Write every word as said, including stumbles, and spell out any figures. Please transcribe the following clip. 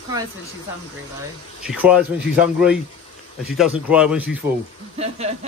Cries when she's hungry though. She cries when she's hungry, and she doesn't cry when she's full.